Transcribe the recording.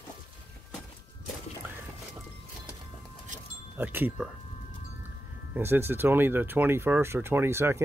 A keeper. And since it's only the 21st or 22nd,